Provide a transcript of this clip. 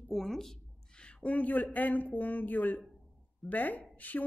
Unghi, unghiul N cu unghiul B și